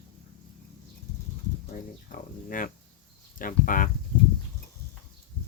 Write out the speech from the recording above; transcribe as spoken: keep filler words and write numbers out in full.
ไว้หนึ่งเขาหนึ่งน้ำ จำปา